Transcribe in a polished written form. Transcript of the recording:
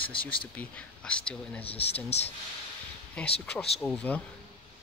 Used to be are still in existence. As you cross over,